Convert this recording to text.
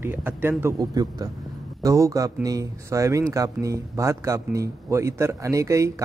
अत्यंत उपयुक्त. गहू कापणी, सोयाबीन कापणी, भात कापणी व इतर अनेकही.